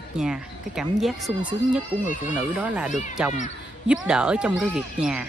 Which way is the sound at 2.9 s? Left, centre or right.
Left.